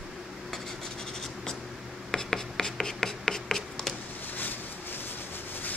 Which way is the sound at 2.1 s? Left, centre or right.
Centre.